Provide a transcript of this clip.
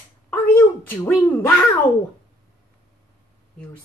are you doing now? You